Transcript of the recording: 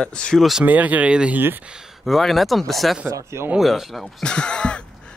Schulensmeer gereden hier. We waren net aan het beseffen. Oh ja.